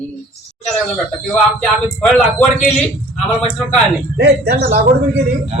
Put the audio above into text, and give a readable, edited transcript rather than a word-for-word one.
विचारायला भेटतं किंवा आम्ही फळ लागवड केली, आम्हाला मशरूम काय नाही. नाही, त्यांना लागवड पण केली.